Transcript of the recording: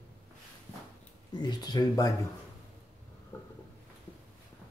Y este es el baño.